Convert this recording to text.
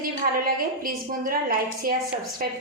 যদি ভালো লাগে প্লিজ বন্ধুরা like, share, subscribe.